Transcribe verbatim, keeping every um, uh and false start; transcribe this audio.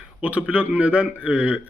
Otopilot neden e,